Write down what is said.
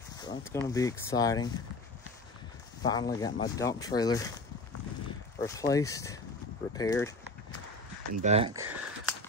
So that's gonna be exciting. Finally got my dump trailer replaced, repaired, and back.